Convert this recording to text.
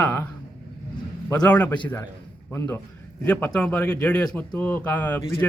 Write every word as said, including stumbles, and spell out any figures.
ಬದಲಾವಣೆ ಬಯಸಿದ್ದಾರೆ. ಒಂದು ಇದೇ ಪತ್ತೊಂಬತ್ತು ಬಾರಿಗೆ J D S ಮತ್ತು ಕಾ ಬಿ ಜೆ.